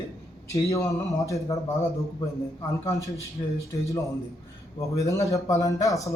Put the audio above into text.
చెయ్యి ఉన్న మోచేతి కాడ బాగా దూకుపోయింది, అన్కాన్షియస్ స్టేజ్లో ఉంది. ఒక విధంగా చెప్పాలంటే అసలు.